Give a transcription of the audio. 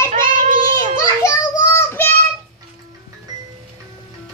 Baby, what a.